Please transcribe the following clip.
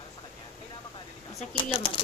Sa kilo.